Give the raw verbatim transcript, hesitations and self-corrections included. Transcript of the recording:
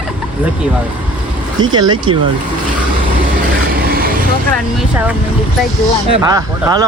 Lucky વાળો. ઠીક હે, લકી વાળું. છોકરાને મીસા માંડી જોવાનું. હા, હાલો.